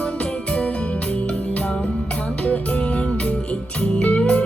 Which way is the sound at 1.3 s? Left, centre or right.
Left.